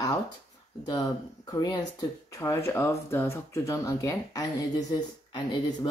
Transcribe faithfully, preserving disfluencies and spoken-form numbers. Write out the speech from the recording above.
Out, the Koreans took charge of the Seokjojeon again, and it is and it is.